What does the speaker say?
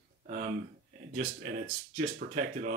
And it's just protected on.